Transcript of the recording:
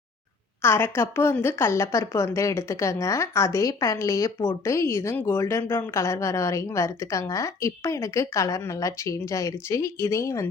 அரை கப்பு வந்து கடலப்பருப்பு வந்து எடுத்துக்கோங்க. அதே பேன்லேயே போட்டு இதுவும் golden brown colour வர வரையும் வறுத்துக்கோங்க. இப்போ எனக்கு கலர் நல்லா சேஞ்ச் ஆயிருச்சு. இதையும் வந்து